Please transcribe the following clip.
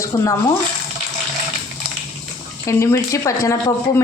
వేసుకుందాము. ఎండుమిర్చి, పచ్చెనపప్పు.